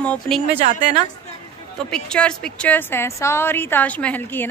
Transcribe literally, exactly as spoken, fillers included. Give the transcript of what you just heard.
Opening में जाते हैं ना तो पिक्चर्स पिक्चर्स हैं सारी ताजमहल की है ना।